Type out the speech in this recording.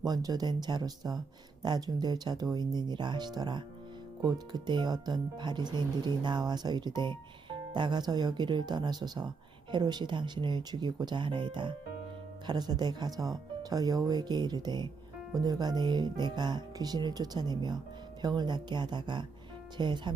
먼저 된 자로서 나중될 자도 있느니라 하시더라. 곧 그때에 어떤 바리새인들이 나와서 이르되 나가서 여기를 떠나소서. 헤롯이 당신을 죽이고자 하나이다. 가라사대 가서 저 여우에게 이르되 오늘과 내일 내가 귀신을 쫓아내며 병을 낫게 하다가 제3